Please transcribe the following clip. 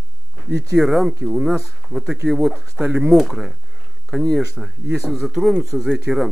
И те рамки у нас вот такие вот стали мокрые. Конечно, если затронуться за эти рамки,